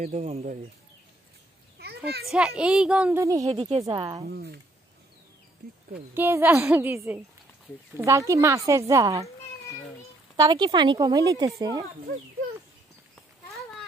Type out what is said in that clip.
আচ্ছা, এই গন্ধ নি হেদিকে যায়। কে জাল দিছে? জাল কি মাছের জাল? তারা কি পানি কমাই লইতেছে?